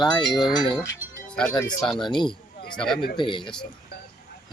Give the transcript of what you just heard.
ఈరోజు నేను సహకరిస్తానని మీకు తెలియజేస్తున్నాను.